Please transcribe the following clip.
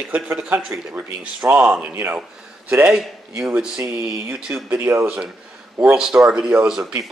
Could for the country. They were being strong, and you know, today you would see YouTube videos and WorldStar videos of people.